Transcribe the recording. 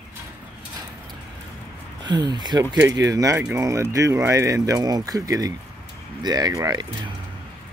Cupcake is not going to do right and don't want to cook it exact right.